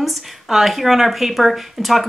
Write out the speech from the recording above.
Here on our paper and talk